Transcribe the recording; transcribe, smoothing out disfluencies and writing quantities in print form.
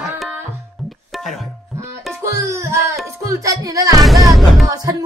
ꯍꯥꯏꯔꯣ, ꯍꯥꯏꯔꯣ꯫ ꯁ꯭ꯀꯨꯜ ꯆꯠꯅꯤꯅ ꯂꯥꯛꯑꯒ ꯀꯩꯅꯣ, ꯁꯟ।